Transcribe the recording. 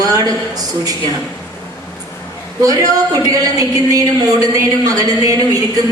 ഒരുപാട് സൂക്ഷിക്കണം. ഓരോ കുട്ടികളെ നിൽക്കുന്നതിനും ഓടുന്നതിനും അകലുന്നതിനും ഇരിക്കുന്നതിനും.